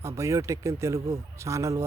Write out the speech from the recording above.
Biotech in Telugu channel.